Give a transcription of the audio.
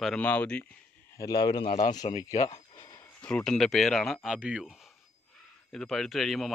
പരമാവധി എല്ലാവരും നടാൻ ശ്രമിക്കുക. ഫ്രൂട്ടിന്റെ പേരാണ് അബിയു. ഇത് പഴുത്ത് കഴിയുമ്പോൾ.